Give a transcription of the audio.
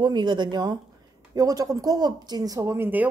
소금이거든요. 요거 조금 고급진 소금인데요.